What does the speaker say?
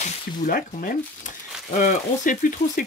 petit bout là quand même. On sait plus trop c'est